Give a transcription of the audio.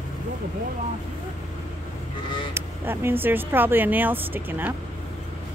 That means there's probably a nail sticking up.